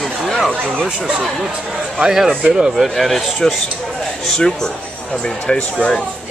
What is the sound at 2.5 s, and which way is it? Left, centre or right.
Speech, right.